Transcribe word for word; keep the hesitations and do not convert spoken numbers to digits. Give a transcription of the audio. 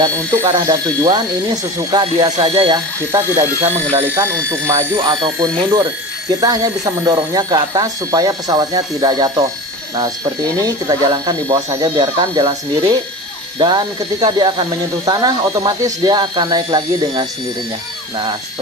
Dan untuk arah dan tujuan ini sesuka dia saja ya. Kita tidak bisa mengendalikan untuk maju ataupun mundur. Kita hanya bisa mendorongnya ke atas supaya pesawatnya tidak jatuh. Nah, seperti ini kita jalankan di bawah saja, biarkan jalan sendiri. Dan ketika dia akan menyentuh tanah, otomatis dia akan naik lagi dengan sendirinya. Nah, seperti